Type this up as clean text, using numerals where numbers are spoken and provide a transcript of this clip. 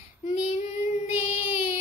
നിന്നെ.